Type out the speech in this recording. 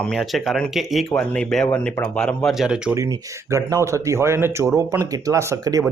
પામ્યા છે, કારણ કે એક વાર નહીં, બે વાર નહીં, પણ વારંવાર જ્યારે ચોરીની ઘટનાઓ થતી હોય અને ચોરો પણ કેટલા સક્રિય.